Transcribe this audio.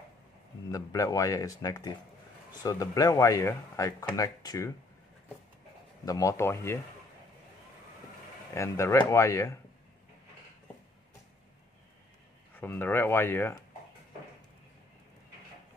The black wire is negative. So the black wire I connect to the motor here, and the red wire, from the red wire